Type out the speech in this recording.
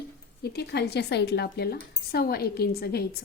इथे खालच्या साईडला आपल्याला 1.25 इंच घ्यायचं.